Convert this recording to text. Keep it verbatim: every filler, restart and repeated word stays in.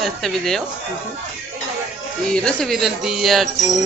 Este video y recibir el día con